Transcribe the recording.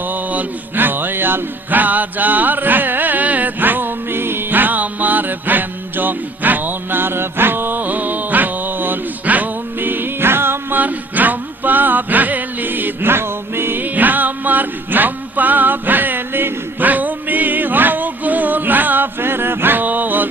দয়াল খাজারে, তুমি আমার প্রেম যমুনার ফুল, তুমি আমার চম্পা বেলি, তুমি আমার চম্পা বেলি, তুমি হও গোলাপের ফুল।